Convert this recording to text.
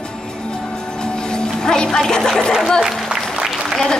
はい、ありがとうございます。ありがとう。